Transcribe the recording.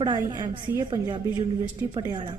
پڑھائی MCA، Punjabi university Patiala.